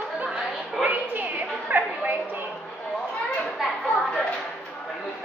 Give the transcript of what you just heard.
Waiting, everybody waiting.